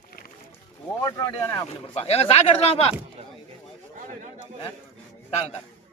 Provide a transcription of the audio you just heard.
ஓட்டுற வேண்டியதானே அப்படி கொடுப்பா. எங்க சாக்கு எடுத்து வாங்கப்பா. தரேன் தரேன்.